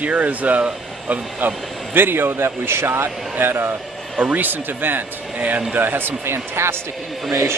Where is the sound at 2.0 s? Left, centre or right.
Right.